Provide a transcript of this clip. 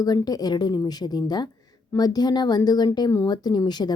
ಗಂಟೆ 2 ನಿಮಿಷದಿಂದ ಮಧ್ಯಾಹ್ನ 1 ಗಂಟೆ 30 ನಿಮಿಷದ.